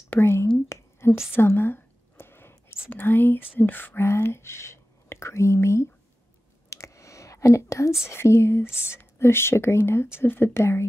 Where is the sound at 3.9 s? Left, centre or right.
Left.